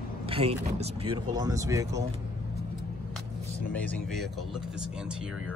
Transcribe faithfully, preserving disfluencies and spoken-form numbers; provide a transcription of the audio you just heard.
Paint is beautiful on this vehicle. It's an amazing vehicle. Look at this interior.